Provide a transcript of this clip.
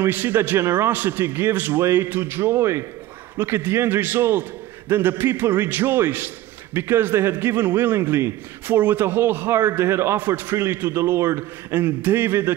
We see that generosity gives way to joy. Look at the end result. Then the people rejoiced because they had given willingly, for with a whole heart they had offered freely to the Lord. And David the